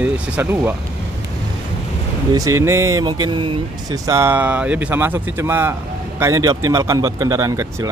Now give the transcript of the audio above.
Sisa 2. Di sini mungkin sisa ya bisa masuk sih, cuma kayaknya dioptimalkan buat kendaraan kecil.